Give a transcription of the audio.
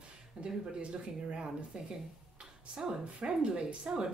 And everybody is looking around and thinking, so unfriendly, so